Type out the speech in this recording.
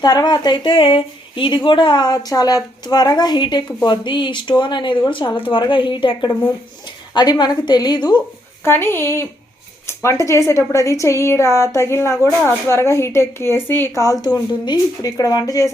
తర్వాత అయితే ఇది కూడా చాలా త్వరగా హీట్ ఎక్కిపోద్ది. ఈ స్టోన్ అనేది కూడా చాలా త్వరగా హీట్ ఎక్కడము అది మనకు తెలీదు, కానీ వంట చేసేటప్పుడు అది చెయ్యి తగిలినా కూడా త్వరగా హీట్ ఎక్కేసి కాలుతూ ఉంటుంది. ఇప్పుడు ఇక్కడ వంట చేసే.